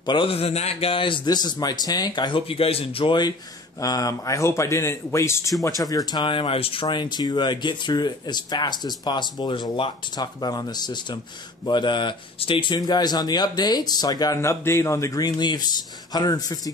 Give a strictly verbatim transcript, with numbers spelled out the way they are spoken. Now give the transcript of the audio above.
But other than that, guys, this is my tank. I hope you guys enjoyed. Um, I hope I didn't waste too much of your time. I was trying to uh, get through it as fast as possible. There's a lot to talk about on this system. But uh, stay tuned, guys, on the updates. I got an update on the Greenleaf's one hundred fifty.